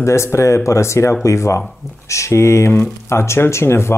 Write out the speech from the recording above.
Despre părăsirea cuiva și acel cineva.